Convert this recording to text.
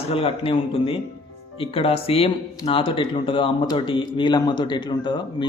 న్యాచురల్గా అట్నే ఉంటుంది. ఇక్కడ సేమ్ నాతోటి ఎట్లుంటుందో, అమ్మతోటి వీళ్ళమ్మతోటి ఎట్లుంటుందో.